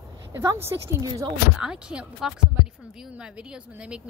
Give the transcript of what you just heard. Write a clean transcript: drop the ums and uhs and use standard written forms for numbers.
If I'm 16 years old and I can't block somebody from viewing my videos when they make me